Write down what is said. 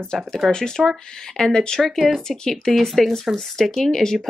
Stuff at the grocery store. And the trick is to keep these things from sticking is you put